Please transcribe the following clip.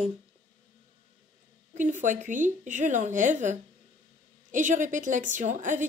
Une fois cuit, je l'enlève et je répète l'action avec